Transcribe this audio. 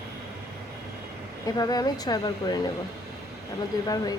এভাবে আমি 6 বার করে নেব। আমার 2 বার হয়ে।